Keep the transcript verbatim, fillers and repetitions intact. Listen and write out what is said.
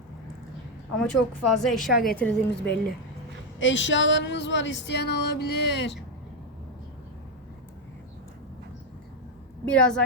Ama çok fazla eşya getirdiğimiz belli. Eşyalarımız var, isteyen alabilir. Birazdan.